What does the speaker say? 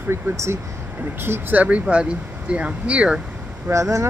Frequency, and it keeps everybody down here rather than